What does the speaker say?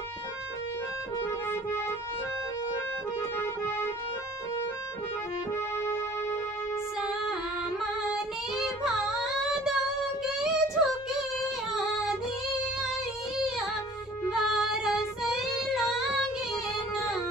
सामाने भादो के झोंके आधी अइया बरसै लागे ना।